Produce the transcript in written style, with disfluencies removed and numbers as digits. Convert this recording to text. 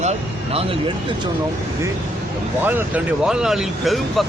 நாங்கள் எடுத்துச் சொன்னோம், இது தன்னுடைய வாழ்நாளில் பெரும்.